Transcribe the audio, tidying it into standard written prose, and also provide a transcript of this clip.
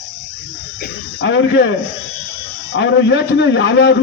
ಅವರಿಗೆ ಅವರ ಯೋಚನೆ ಯಾವಾಗಲೂ.